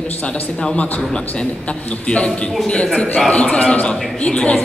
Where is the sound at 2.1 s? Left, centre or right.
Left.